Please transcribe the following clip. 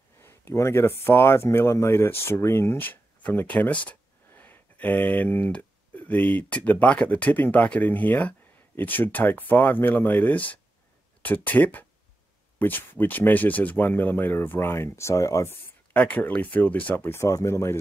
You want to get a 5 millimeter syringe from the chemist, and the bucket, the tipping bucket in here, it should take 5 millimeters to tip, which measures as 1 millimeter of rain. So I've accurately filled this up with 5 millimeters.